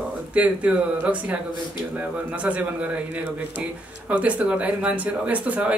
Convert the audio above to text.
त्यो रक्सी खाएको व्यक्तिहरूलाई अब नसा सेवन गरेर हिँडेको व्यक्ति, अब त्यस्तो गर्दाखेरि मान्छेहरू अब यस्तो छ।